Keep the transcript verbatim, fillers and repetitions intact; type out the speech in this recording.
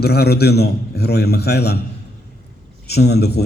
Дорога родино Героя Михайла, шановне духовенство.